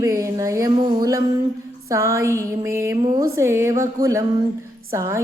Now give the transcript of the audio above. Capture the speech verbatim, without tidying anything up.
నయమూలం సాయి మేము సేవకులం. సాయి.